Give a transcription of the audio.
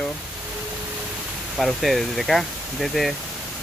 Para ustedes, desde acá, desde